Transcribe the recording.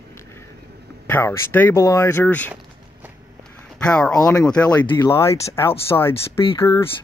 Power stabilizers, power awning with LED lights, outside speakers.